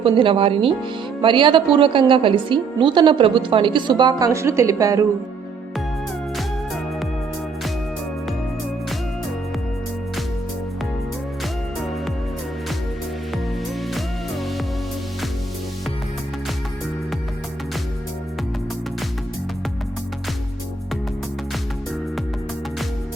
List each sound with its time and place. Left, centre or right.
0.0 s a woman's voice: centre